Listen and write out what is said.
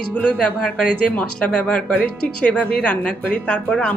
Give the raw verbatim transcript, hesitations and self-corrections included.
জিনিসগুলোই ব্যবহার করে, যে মশলা ব্যবহার করে, ঠিক সেভাবেই রান্না করি। তারপর।